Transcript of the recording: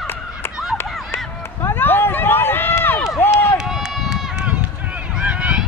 Boll! Boll!